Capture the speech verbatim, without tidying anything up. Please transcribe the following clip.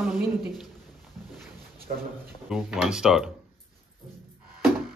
Mummy نوں تے۔ Two one start.